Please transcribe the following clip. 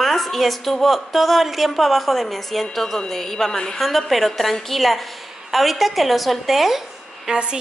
Más y estuvo todo el tiempo abajo de mi asiento donde iba manejando, pero tranquila. Ahorita que lo solté, así.